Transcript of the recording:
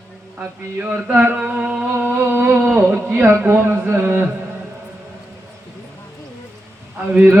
આ પિયર તારો ચિયા ગોમ છે. આ વીર.